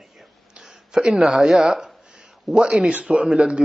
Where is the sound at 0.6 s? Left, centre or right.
Centre.